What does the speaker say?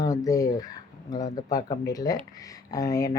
வந்து உங்களை வந்து பார்க்க முடியல.